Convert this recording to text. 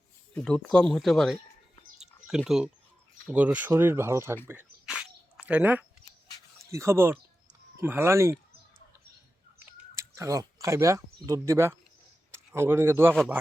দুধ কম হতে পারে, কিন্তু গরুর শরীর ভালো থাকবে, তাই না? কি খবর, ভালানি? থাকো, খাইবা, দুধ দিবা, অঙ্গনিকে দোয়া করবা।